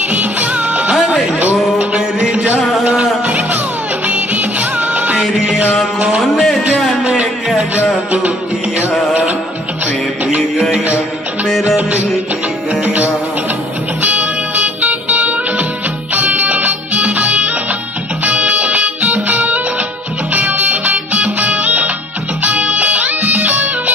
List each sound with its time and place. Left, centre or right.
0.1 s music of bollywood: right
1.0 s music: right
2.8 s music: centre
4.1 s music of bollywood: right
5.3 s music: centre
6.0 s a sound: centre
6.8 s music: centre
12.8 s music: right
18.7 s music: right